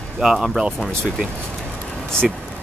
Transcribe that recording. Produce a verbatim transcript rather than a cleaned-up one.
Uh, umbrella for me, Sweet Pea. See.